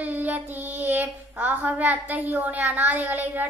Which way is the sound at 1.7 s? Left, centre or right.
Right.